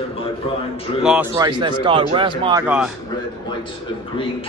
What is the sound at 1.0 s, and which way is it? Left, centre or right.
Speech, centre.